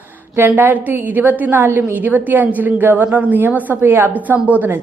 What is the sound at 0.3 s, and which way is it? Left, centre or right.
A woman's voice, right.